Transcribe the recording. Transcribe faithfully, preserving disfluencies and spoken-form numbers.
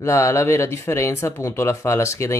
La, la vera differenza appunto la fa la scheda.